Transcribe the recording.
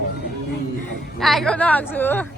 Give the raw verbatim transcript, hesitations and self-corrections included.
ไอ้ก็ดอกซื้อ